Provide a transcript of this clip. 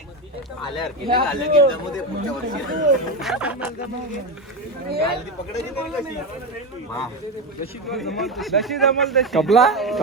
आल्यावर किती आलं की जमू दे पुढच्या वर्षी. कपला.